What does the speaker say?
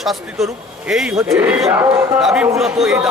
শাস্তি করুক। এই হচ্ছে দাবি মূলত। এই।